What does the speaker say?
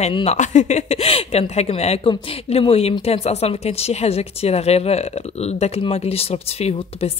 عندنا. كنضحك معاكم. المهم كانت أصلا ما كانت شي حاجة كثيرة، غير داك الماء اللي شربت فيه والطبيص.